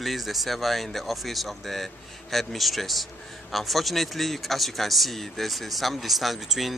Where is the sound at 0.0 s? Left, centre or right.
Centre.